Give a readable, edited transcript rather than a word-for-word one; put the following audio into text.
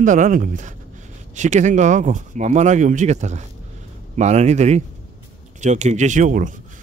한다라는 겁니다. 쉽게 생각하고 만만하게 움직였다가 많은 이들이 저 경제지옥으로.